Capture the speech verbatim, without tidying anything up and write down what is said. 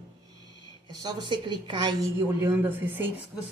É só você clicar aí olhando as receitas que você